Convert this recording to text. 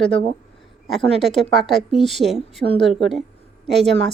দেবো। এখন এটাকে পাটায় পিষে সুন্দর করে এই যে মাছ।